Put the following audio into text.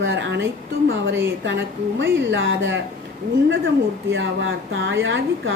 அனைத்தும் அவரே. தனக்கு உமையில்லாத உன்னத மூர்த்தியாவார். தாயாகி.